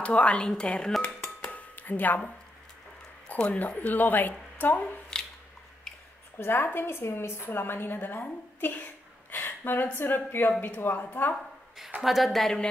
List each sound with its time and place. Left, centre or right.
0.0 s speech: left
1.4 s a sound: left
3.3 s speech: left
5.1 s squish: centre
5.9 s a sound: centre
6.3 s a woman's voice: left
12.0 s speech: centre